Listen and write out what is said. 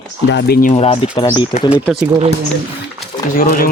Dabin yung rabbit pala dito. Tol, ito siguro yung Siguro yung.